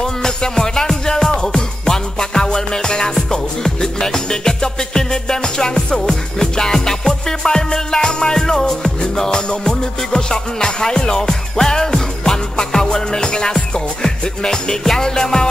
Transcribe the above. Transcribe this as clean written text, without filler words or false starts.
Me say more than Jello. One pack of well milk Lasco. It make the get up picking it them strong so. Me can't afford fi buy milk na Milo. Me no money fi go shopping a high low. Well, one pack of well milk Lasco. It make the girl them a.